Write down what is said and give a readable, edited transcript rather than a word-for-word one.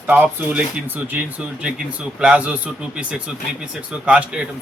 Tops, leggings, jeans, jeggings, palazzos, 2 piece sets, 3 piece sets, costly items.